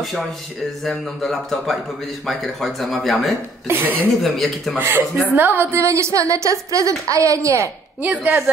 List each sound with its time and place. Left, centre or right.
0.8 s speech: centre
3.6 s a woman's voice: right
4.2 s speech: centre
4.7 s a woman's voice: right
8.0 s a woman's voice: centre